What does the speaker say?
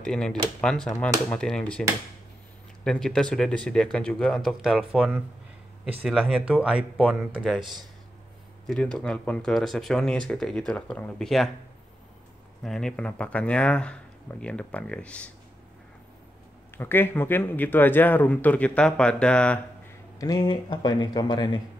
Matiin yang di depan sama untuk matiin yang di sini. Dan kita sudah disediakan juga untuk telepon, istilahnya tuh iPhone guys. Jadi untuk nelpon ke resepsionis kayak gitulah kurang lebih ya. Nah, ini penampakannya bagian depan guys. Oke, mungkin gitu aja room tour kita pada ini, apa ini kamar ini?